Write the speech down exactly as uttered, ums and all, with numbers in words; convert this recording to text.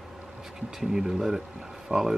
Just continue to let it follow.